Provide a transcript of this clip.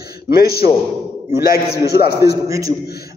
Make sure you like this video so that Facebook, YouTube.